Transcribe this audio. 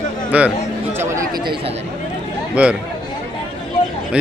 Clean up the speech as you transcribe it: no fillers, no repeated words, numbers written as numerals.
याच्यामध्ये 41,000 आहे. बर.